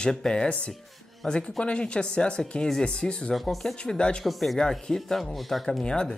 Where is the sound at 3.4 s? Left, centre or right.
Centre.